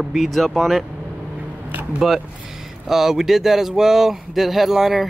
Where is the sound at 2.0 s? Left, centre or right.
Centre.